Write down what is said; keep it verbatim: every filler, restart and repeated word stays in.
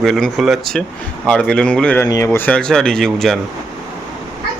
Balloon ফুলাচ্ছে, আর বেলুনগুলো এরা নিয়ে বসে আছে, আর এই যে উজান।